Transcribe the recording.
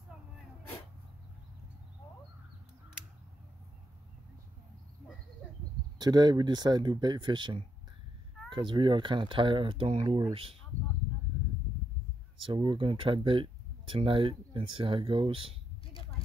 Today we decided to do bait fishing because we are kind of tired of throwing lures. So we were going to try bait tonight and see how it goes.